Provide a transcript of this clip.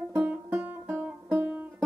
(no speech)